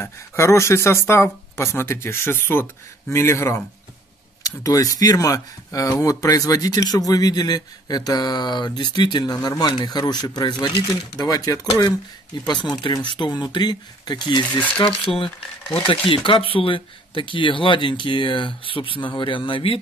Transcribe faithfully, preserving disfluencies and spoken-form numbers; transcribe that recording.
Хороший состав, посмотрите, шестьсот миллиграмм. То есть фирма, вот производитель, чтобы вы видели, это действительно нормальный, хороший производитель. Давайте откроем и посмотрим, что внутри, какие здесь капсулы. Вот такие капсулы, такие гладенькие, собственно говоря, на вид.